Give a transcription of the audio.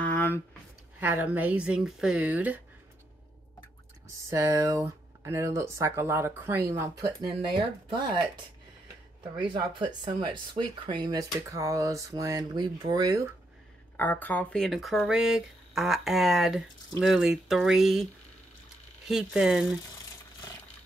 Had amazing food. So I know it looks like a lot of cream I'm putting in there, but the reason I put so much sweet cream is because when we brew our coffee in the Keurig, I add literally 3 heaping